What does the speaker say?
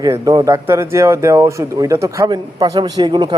ডাক্তারের যে দেওয়া ওষুধ ওইটা তো খাবেন, পাশাপাশি এগুলো খাবেন।